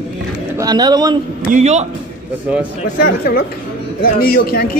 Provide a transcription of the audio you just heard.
Got another one, New York. That's nice. What's that? Let's have a look. Is that New York Yankee?